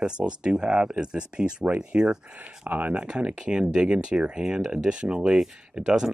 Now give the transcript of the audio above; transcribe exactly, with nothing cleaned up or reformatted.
Pistols do have is this piece right here, uh, and that kind of can dig into your hand. Additionally, it doesn't